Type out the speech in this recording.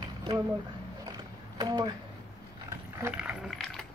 One more. One more.